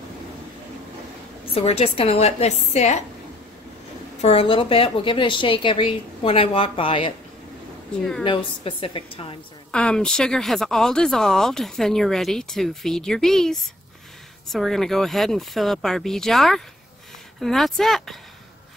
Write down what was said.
So we're just going to let this sit for a little bit. We'll give it a shake every when I walk by it. Sure. No specific times or anything. Sugar has all dissolved. Then you're ready to feed your bees. So we're going to go ahead and fill up our bee jar, and that's it.